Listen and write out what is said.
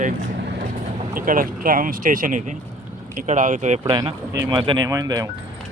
ఇక్కడ tram station ఇది, ఇక్కడ ఆగుతుంది ఎప్పుడైనా. ఈ మధ్యన ఏమైందో ఏమో.